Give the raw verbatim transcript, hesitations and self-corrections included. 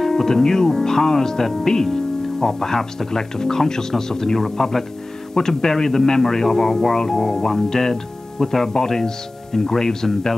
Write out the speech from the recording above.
But the new powers that be, or perhaps the collective consciousness of the new Republic, were to bury the memory of our World War One dead with their bodies in graves in Belgium.